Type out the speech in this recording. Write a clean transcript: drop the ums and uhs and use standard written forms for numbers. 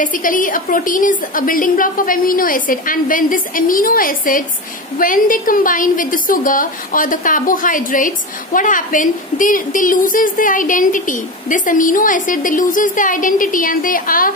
Basically, a protein is a building block of amino acid, and when this amino acids, when they combine with the sugar or the carbohydrates, what happen? They loses the identity. This amino acid, they loses the identity and they are